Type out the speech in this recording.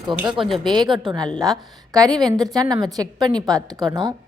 கொஞ்சம் வேகட்டும் நல்லா. கறி வெந்துருச்சான்னு நம்ம செக் பண்ணி பார்த்துக்கணும்.